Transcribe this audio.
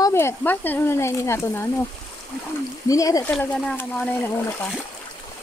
Basta una na ini nato na ano. Dili ata talaga na kay na una pa.